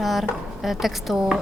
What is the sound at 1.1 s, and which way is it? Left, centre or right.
Speech, centre.